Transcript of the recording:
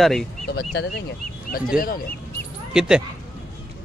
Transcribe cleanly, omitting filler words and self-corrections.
रही। तो बच्चा दे देंगे, बच्चे दे दोगे? कितने?